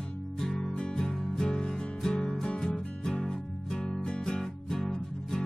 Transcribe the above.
(no speech)